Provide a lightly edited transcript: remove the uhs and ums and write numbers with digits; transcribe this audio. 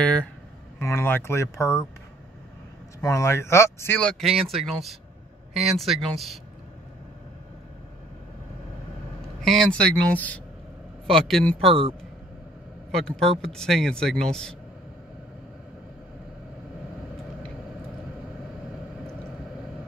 More than likely a perp. It's more than likely. Oh, see, look, hand signals. Hand signals. Hand signals. Fucking perp. Fucking perp with his hand signals.